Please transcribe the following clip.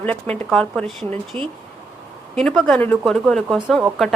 Development corporation నుంచి ఇనుప గనులు కొనుగోలు కోసం 1.